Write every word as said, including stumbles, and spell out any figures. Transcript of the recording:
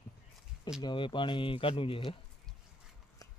એટલે હવે પાણી કાઢવું જોઈએ.